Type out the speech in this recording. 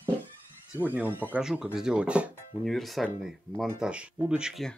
Сегодня я вам покажу, как сделать универсальный монтаж удочки.